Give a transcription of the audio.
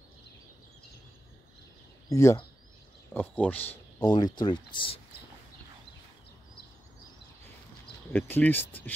Yeah, of course, only treats. At least